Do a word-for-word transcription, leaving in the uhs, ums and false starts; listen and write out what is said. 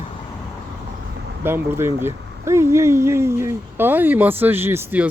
Ben buradayım diye. Ay ay ay ay. Ay, masaj istiyor.